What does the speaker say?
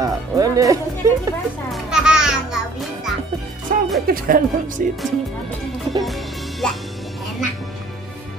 Boleh. Nggak bisa. Sampai ke dalam situ. Ya, enak.